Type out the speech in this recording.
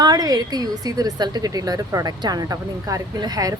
ഒരുപാട് പേർക്ക് യൂസ് ചെയ്ത് റിസൾട്ട് കിട്ടിയിട്ടുള്ള ഒരു പ്രൊഡക്റ്റാണ് കേട്ടോ. അപ്പോൾ നിങ്ങൾക്ക് ആർക്കെങ്കിലും ഹെയർ